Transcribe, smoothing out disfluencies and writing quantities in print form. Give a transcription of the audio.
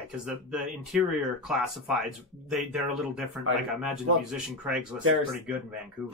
Because the interior classifieds, they're a little different. Like I imagine the musician Craigslist is pretty good in Vancouver.